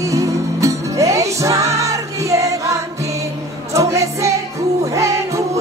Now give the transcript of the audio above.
ای شرقی غمگین، تو مثل کوه.